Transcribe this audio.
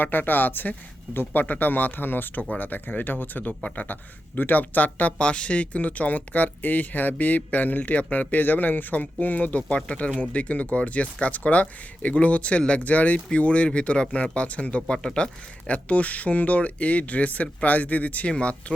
দোপাট্টাটা আছে, দোপাট্টাটা মাথা নষ্ট করা। দেখেন এটা হচ্ছে দোপাট্টাটা, দুইটা চারটা পাশেই কিন্তু চমৎকার এই হ্যাভি প্যানেলটি আপনারা পেয়ে যাবেন এবং সম্পূর্ণ দোপাট্টাটার মধ্যেই কিন্তু গর্জিয়াস কাজ করা। এগুলো হচ্ছে লাক্সারি পিওরের ভিতরে আপনারা পাচ্ছেন দোপাট্টাটা। এত সুন্দর এই ড্রেসের প্রাইস দিয়ে দিচ্ছি মাত্র।